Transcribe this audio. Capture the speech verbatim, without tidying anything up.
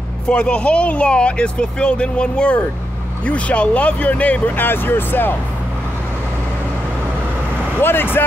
For the whole law is fulfilled in one word. You shall love your neighbor as yourself. What exactly?